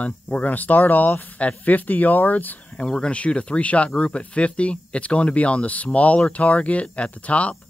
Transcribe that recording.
We're going to start off at 50 yards and we're going to shoot a 3-shot group at 50. It's going to be on the smaller target at the top.